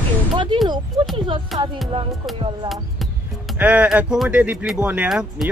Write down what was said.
Bon, di nou, poutji zòt chwazi lang Kwéyòl-la? Kon mwen té di pli bonnè,